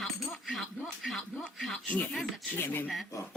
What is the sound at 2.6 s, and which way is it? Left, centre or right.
Speech, left.